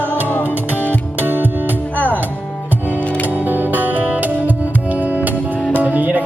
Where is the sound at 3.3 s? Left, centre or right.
Right.